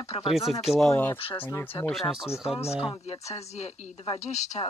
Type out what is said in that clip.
30 киловатт. У них мощность выходная. Diecezję i 20.